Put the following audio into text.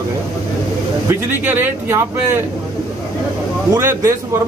बिजली के रेट यहाँ पे पूरे देश भर।